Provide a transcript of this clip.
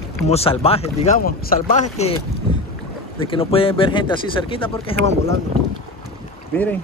Como salvajes, digamos. Salvajes de que no pueden ver gente así cerquita porque se van volando. Miren.